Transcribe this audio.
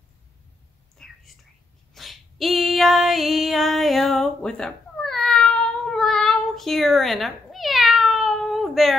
Very strange. E-I-E-I-O with a meow, meow here and a meow there.